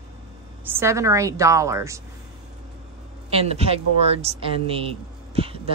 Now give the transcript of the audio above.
$7 or $8 in the pegboards and the